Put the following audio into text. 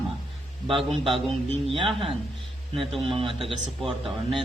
Bagong-bagong linyahan na itong mga taga-suporta o.